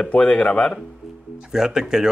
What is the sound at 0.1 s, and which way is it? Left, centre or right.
Speech, left.